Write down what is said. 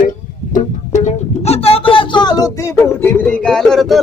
ଏତେବେଳେ ଚଲୁଥିବୁ ଡିବ୍ରି ଗାଲର।